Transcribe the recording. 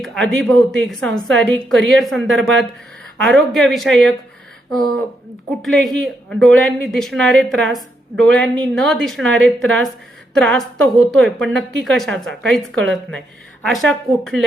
अधिभौतिक, सांसारिक, करिअर संदर्भात, आरोग्यविषयक, कुठलेही डोळ्यांनी दिसणारे त्रास, डोळ्यांनी न दिसणारे त्रास, त्रास तर होतोय पण नक्की कशाचा काहीच कळत नाही, अशा कुठल्या.